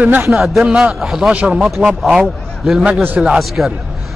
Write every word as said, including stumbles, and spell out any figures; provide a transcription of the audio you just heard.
ان إحنا قدمنا حداشر مطلب أو للمجلس العسكري.